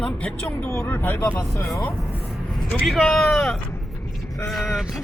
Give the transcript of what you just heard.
한 100 정도를 밟아봤어요. 여기가.